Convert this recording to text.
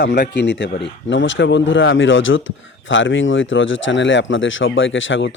আমরা কি নিতে পারি। নমস্কার বন্ধুরা, আমি রজত, ফার্মিং উইথ রজত চ্যানেলে আপনাদের সবাইকে স্বাগত।